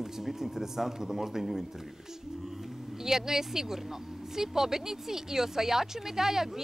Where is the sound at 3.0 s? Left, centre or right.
Centre.